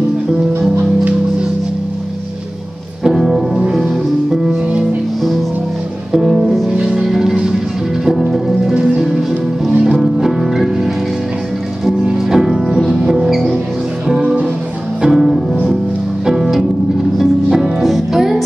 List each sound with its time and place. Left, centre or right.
3.0 s music: centre
6.1 s music: centre
8.7 s music: centre